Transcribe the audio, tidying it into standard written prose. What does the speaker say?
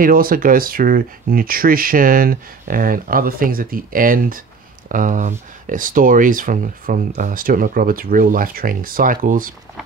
It also goes through nutrition and other things at the end, stories from Stuart McRoberts' real life training cycles.